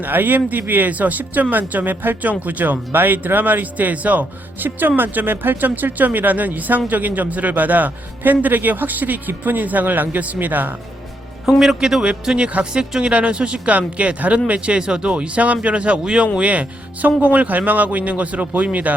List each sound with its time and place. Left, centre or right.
0.0 s speech: right
11.6 s speech: centre
13.0 s speech: right